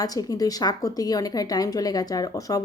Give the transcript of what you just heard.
আছে, কিন্তু এই শাক করতে গিয়ে অনেকখানি টাইম চলে গেছে, আর সব।